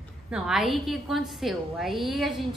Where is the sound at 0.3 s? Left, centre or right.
Centre.